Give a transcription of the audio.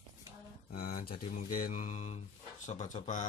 Jadi mungkin sobat-sobat.